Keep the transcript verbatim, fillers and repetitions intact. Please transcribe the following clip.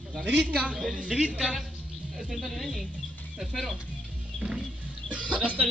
Devítka, devítka. Ten tady není. To je Fero. A tady.